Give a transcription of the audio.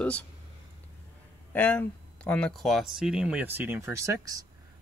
And on the cloth seating, we have seating for 6.